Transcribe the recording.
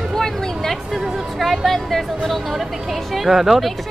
Importantly, next to the subscribe button, there's a little notification. Make sure